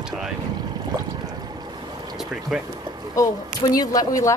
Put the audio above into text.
Tide. It was pretty quick. Oh, when we left.